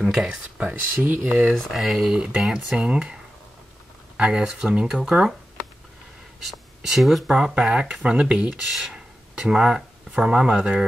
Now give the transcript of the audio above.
In case, but she is a dancing, I guess, flamenco girl. She was brought back from the beach for my mother.